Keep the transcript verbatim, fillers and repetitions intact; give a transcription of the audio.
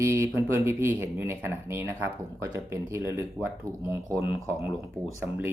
ที่เพื่อนๆพี่ๆเห็นอยู่ในขณะนี้นะครับ ผมก็จะเป็นที่ระลึกวัตถุมงคลของหลวงปู่สำลี